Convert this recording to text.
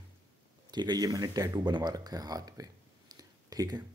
ठीक है, ये मैंने टैटू बनवा रखा है हाथ पे, ठीक है।